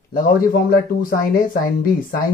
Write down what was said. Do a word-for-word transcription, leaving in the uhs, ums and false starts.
लगाओ जी formula two sine A sine B, sine.